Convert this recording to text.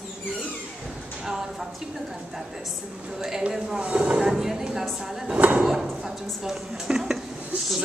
Silviei. De fapt, triplă calitate. Sunt eleva Danielei la sală, la sport, facem sport împreună. Și